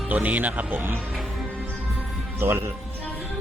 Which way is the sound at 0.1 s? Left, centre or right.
Right.